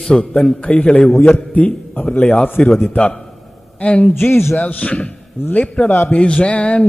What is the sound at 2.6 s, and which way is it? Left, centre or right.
A man's voice, left.